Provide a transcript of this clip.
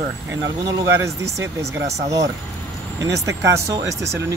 En algunos lugares dice desgrasador. En este caso, este es el único.